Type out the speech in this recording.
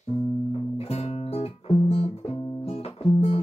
(no speech)